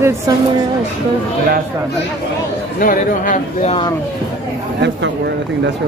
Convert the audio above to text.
It's somewhere else. But The last time, right? No, they don't have the Epcot World. I think that's where.